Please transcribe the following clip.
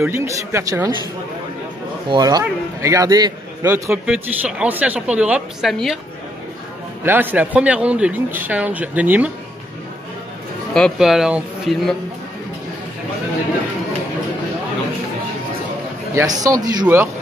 Au Link Super Challenge. Voilà. Regardez notre petit ancien champion d'Europe, Samir. Là, c'est la première ronde de Link Challenge de Nîmes. Hop, là, on filme. Il y a 110 joueurs.